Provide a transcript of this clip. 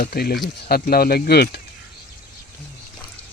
जातंय लगेच, हात लावला गळत.